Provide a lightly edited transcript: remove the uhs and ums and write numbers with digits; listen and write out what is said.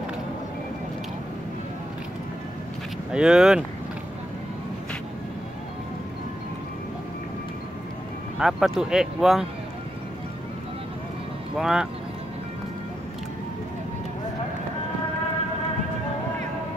Ayun. Apa tuh buang? Buang ah.